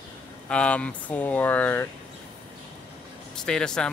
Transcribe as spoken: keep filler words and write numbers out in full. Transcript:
Um, for state assembly.